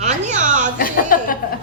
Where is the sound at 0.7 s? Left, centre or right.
Left.